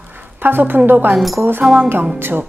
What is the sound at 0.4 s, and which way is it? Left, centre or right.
Speech, right.